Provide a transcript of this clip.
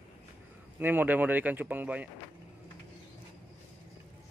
Ini model-model ikan cupang banyak.